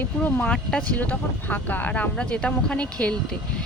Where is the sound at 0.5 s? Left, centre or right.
Centre.